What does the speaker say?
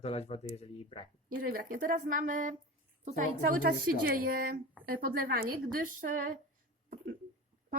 Dolać wody, jeżeli braknie. Jeżeli braknie. Teraz mamy tutaj cały czas się dzieje podlewanie, gdyż po